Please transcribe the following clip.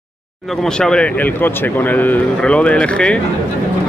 Viendo cómo se abre el coche con el reloj de LG.